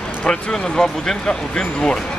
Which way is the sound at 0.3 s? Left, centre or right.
Centre.